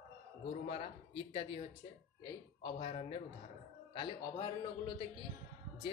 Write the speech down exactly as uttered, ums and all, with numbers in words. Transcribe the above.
গরুমারা ইত্যাদি হচ্ছে এই অভয়ারণ্যের উদাহরণ। তাহলে অভয়ারণ্যগুলোতে কি যে